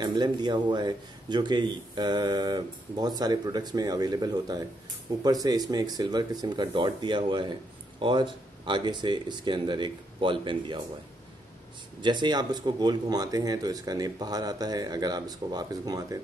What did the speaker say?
Emblem दिया हुआ है जो कि बहुत सारे प्रोडक्ट्स में अवेलेबल होता है। ऊपर से इसमें एक सिल्वर किस्म का डॉट दिया हुआ है और आगे से इसके अंदर एक बॉल पेन दिया हुआ है। जैसे ही आप इसको गोल घुमाते हैं तो इसका निब बाहर आता है, अगर आप इसको वापस घुमाते हैं।